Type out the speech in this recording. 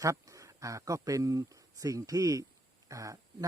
ครับ ก็เป็นสิ่งที่ น่า